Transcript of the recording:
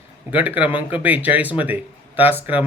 गट क्रमांक 42मध्ये तास क्रमांक.